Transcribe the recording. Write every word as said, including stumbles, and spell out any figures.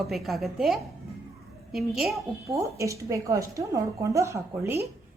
ಬೇಕಾಗತ್ತೆ. ನಿಮಗೆ ಉಪ್ಪು ಎಷ್ಟು ಬೇಕೋ ಅಷ್ಟು ನೋಡಿಕೊಂಡು ಹಾಕ್ಕೊಳ್ಳಿ.